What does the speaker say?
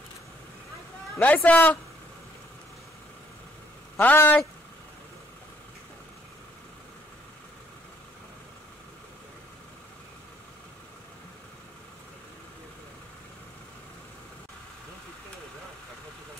Naisa, hi.